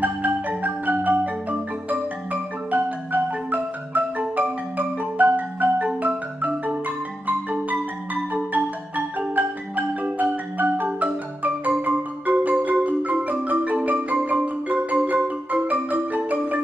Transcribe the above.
(no speech)